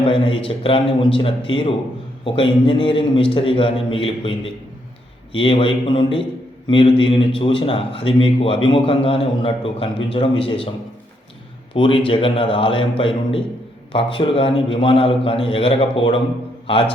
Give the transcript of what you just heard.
పైన ఈ చక్రాన్ని ఉంచిన తీరు ఒక ఇంజనీరింగ్ మిస్టరీగానే మిగిలిపోయింది. ఏ వైపు నుండి మీరు దీనిని చూసినా అది మీకు అభిముఖంగానే ఉన్నట్టు కనిపించడం విశేషం. పూరి జగన్నాథ్ ఆలయంపై నుండి పక్షులు కానీ విమానాలు కానీ ఎగరకపోవడం.